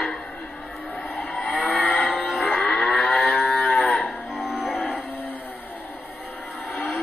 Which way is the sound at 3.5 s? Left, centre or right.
Left.